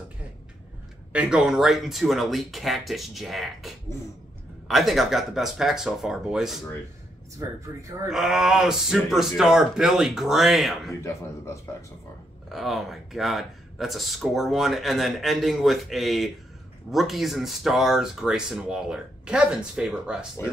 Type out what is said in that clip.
Okay. And going right into an Elite Cactus Jack. Ooh. I think I've got the best pack so far, boys. Agreed. It's a very pretty card. Oh, superstar Billy Graham. You definitely have the best pack so far. Oh, my God. That's a score one. And then ending with a Rookies and Stars Grayson Waller. Kevin's favorite wrestler.